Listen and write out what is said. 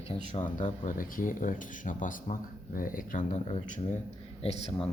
Şu anda buradaki ölçü tuşuna basmak ve ekrandan ölçümü eş zamanlı.